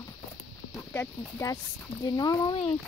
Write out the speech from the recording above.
That's the normal me.